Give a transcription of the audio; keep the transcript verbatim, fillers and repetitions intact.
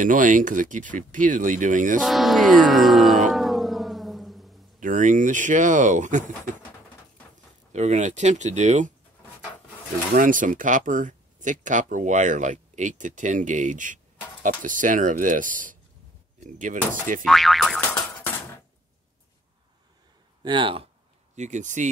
Annoying because it keeps repeatedly doing this during the show. What we're gonna attempt to do is run some copper, thick copper wire, like eight to ten gauge, up the center of this and give it a stiffy. Now, you can see